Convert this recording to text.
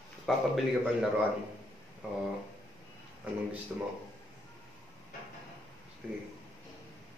Papabili ka ba ng laruan? O anong gusto mo? Sige.